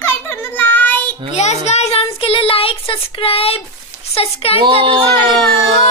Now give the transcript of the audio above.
Like. Yes guys, अंश के लिए like, subscribe, subscribe जरूर।